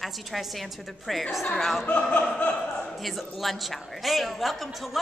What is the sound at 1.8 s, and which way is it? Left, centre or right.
Speech, left.